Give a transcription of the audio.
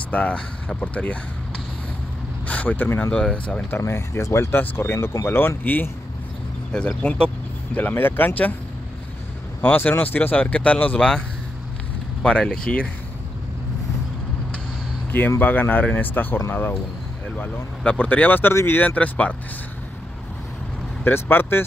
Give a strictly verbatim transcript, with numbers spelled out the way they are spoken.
Está la portería. Voy terminando de aventarme diez vueltas corriendo con balón y desde el punto de la media cancha vamos a hacer unos tiros a ver qué tal nos va para elegir quién va a ganar en esta jornada uno. El balón. La portería va a estar dividida en tres partes. Tres partes.